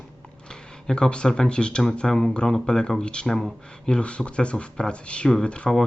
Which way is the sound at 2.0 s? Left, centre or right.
Centre.